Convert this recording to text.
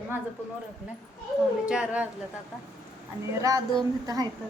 माझं पण उरकलं. 3:45 वाजल्यात आता आणि राधो इथं आहे तर.